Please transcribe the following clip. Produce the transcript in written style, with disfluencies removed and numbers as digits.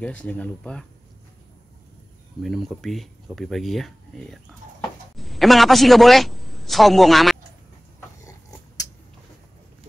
Guys, jangan lupa minum kopi pagi ya. Iya. Emang apa sih nggak boleh? Sombong amat.